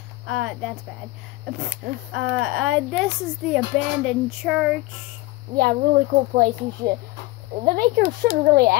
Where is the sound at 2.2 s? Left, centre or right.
Centre.